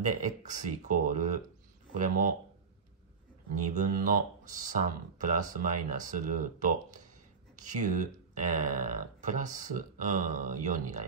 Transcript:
で、x イコール、これも2分の3プラスマイナスルート9、プラス、4になり